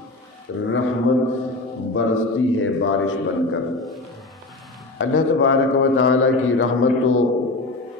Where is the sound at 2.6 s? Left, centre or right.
Left.